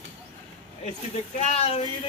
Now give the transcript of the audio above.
Es kita kau ini.